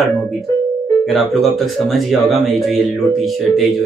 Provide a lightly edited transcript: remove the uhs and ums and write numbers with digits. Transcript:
Nobita. अगर आप लोग अब तक समझ गया होगा, मैं ये जो yellow T shirt है, जो।